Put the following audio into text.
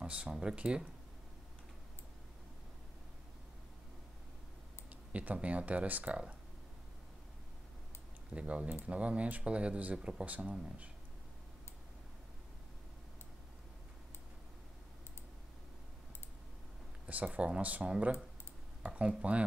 A sombra aqui. E também altera a escala. Ligar o link novamente para ela reduzir proporcionalmente. Dessa forma a sombra acompanha.